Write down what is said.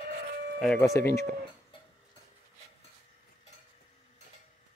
Aí agora você vem de cá.